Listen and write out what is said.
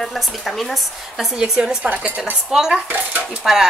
Las vitaminas, las inyecciones para que te las ponga y para